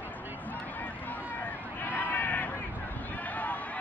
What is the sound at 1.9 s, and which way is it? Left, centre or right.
Sheep, left.